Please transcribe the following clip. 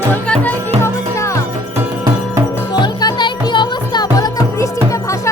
কলকাতায় কি অবস্থা? কলকাতায় কি অবস্থা বলো তো? বৃষ্টিতে ভাসা।